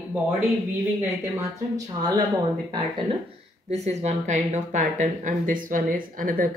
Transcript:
Body weaving అయితే మాత్రం చాలా బాగుంది pattern. This is one kind of pattern and this one is another.